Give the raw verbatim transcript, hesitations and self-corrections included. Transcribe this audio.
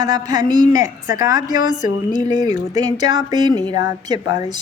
သာဖတ်နည်းနဲ့စကားပြောဆိုနည်းလေးတွေကိုသင်ကြားပေးနေတာဖြစ်ပါတယ်။